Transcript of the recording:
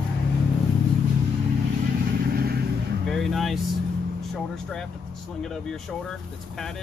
Very nice shoulder strap to sling it over your shoulder. It's padded.